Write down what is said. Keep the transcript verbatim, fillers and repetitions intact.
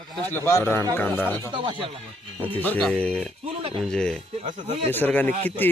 रान कांदा अतिशय म्हणजे निसर्गाने किती.